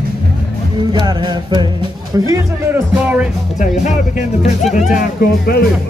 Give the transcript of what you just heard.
You gotta have faith. But here's a little story. I'll tell you how I became the prince of a town called Baloo.